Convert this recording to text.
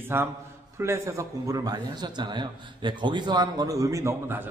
3 플랫에서 공부를 많이 하셨잖아요. 예, 거기서 하는 거는 음이 너무 낮아.